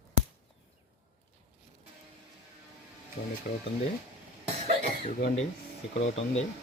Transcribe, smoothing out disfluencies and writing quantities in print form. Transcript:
చూడండి ఇక్కడ ఒకటి ఉంది, ఇదిగోండి ఇక్కడ ఒకటి ఉంది.